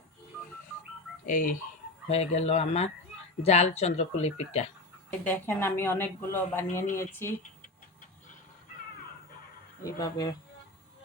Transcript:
এই হয়ে গেল আমার জাল চন্দ্রপুলি পিঠা। দেখেন আমি অনেকগুলো বানিয়ে নিয়েছি এইভাবে।